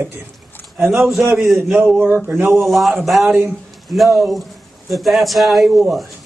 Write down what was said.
And those of you that know Erk or know a lot about him know that that's how he was.